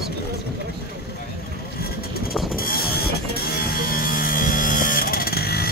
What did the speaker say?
(no speech)